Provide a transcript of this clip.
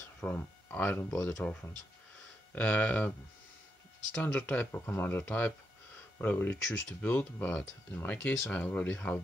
From Ironblooded Orphans. Standard type or commander type, whatever you choose to build, but in my case I already have